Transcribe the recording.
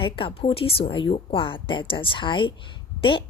กับผู้ที่สูงอายุกว่า แต่จะใช้เตะ。